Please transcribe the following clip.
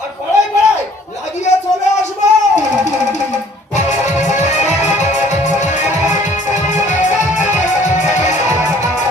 আর পাড়ায় পাড়ায় লাগিয়ে চলে আসবো।